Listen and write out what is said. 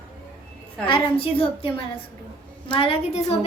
आरामशी झोपते मला सोडून. मला किती झोप.